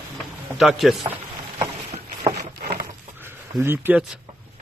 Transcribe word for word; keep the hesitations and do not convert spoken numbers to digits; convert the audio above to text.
I tak jest. Lipiec.